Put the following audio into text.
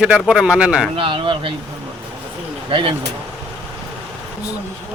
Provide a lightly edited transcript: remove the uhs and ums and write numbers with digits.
সেটার পরে মানে না। না, আর গাই।